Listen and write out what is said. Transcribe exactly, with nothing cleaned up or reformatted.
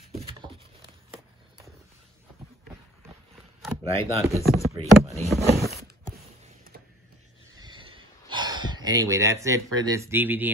But I thought this was pretty funny. Anyway, that's it for this D V D.